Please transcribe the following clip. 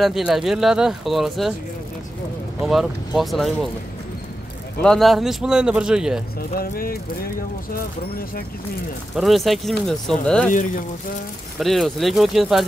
Garantiyalar beriladi, xudo xohlasa. Olib borib boqsalar bo'ldi. Bular narxi nechi puldan endi bir joyga? Sardarbek, bir yerga bo'lsa 1 800 000dan. 1 800 000 so'mda. Bir yerga bo'lsa. Bir yerga bo'lsa, lekin o'tgan.